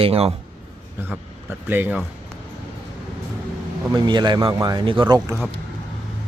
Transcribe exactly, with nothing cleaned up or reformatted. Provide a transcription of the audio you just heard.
งเอา นะครับ ดัดแปลงเอา ก็ไม่มีอะไรมากมาย นี่ก็รกนะครับ